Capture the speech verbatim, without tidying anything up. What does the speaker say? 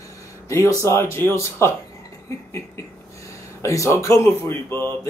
D O side, G O side. He's, I'm coming for you, Bob.